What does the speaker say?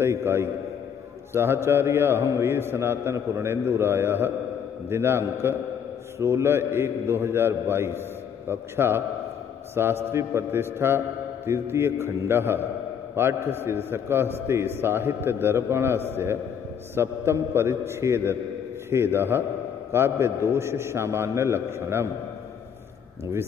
इकाई। साहचर्य अहं वीर सनातन पूर्णेन्दुरायः। दिनांक 16/1/2022। कक्षा शास्त्री प्रतिष्ठा तृतीय खंडः। पाठ्यशीर्षकः अस्ति साहित्य दर्पणस्य सप्तम परिच्छेदः काव्यदोष सामान्य लक्षणम्।